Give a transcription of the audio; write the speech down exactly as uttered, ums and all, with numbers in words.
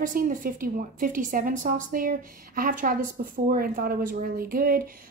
I've seen the fifty-one, fifty-seven sauce there. I have tried this before and thought it was really good.